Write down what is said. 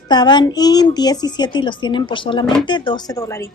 Estaban en 17 y los tienen por solamente 12 dolaritos.